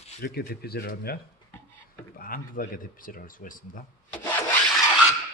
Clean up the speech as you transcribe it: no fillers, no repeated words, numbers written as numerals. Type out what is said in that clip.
이렇게 대피질을 하면 반듯하게 대피질을 할 수가 있습니다.